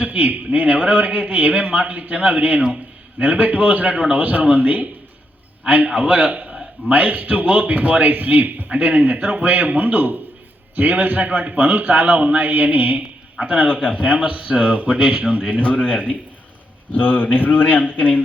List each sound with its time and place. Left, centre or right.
0.0 s a man's voice: right
1.8 s a man's voice: right
11.3 s a man's voice: right
13.4 s speech: right
15.4 s a man's voice: left